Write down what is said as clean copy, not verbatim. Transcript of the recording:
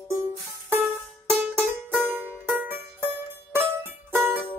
(no speech)